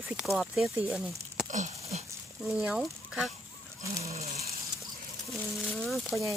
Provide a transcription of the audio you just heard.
สิกรอบเสียสีอันนี้ เหนียวคัก พ่อใหญ่